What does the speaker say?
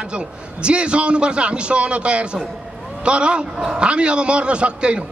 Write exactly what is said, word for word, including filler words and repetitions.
चाहन्छौँ। जे सहनुपर्छ हामी सहन तयार छौँ, तर हामी अब मर्न सक्दैनौँ।